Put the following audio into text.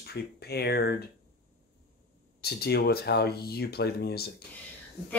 Prepared to deal with how you play the music?